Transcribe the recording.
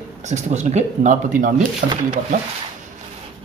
Sixth கொஸ்டினுக்கு 44. அடுத்த கேள்வி பார்க்கலாம்.